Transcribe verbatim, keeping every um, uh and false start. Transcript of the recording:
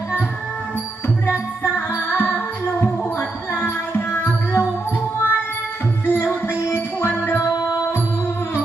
รักษา ลวดลายงามล้วน แล้วตีทวนรง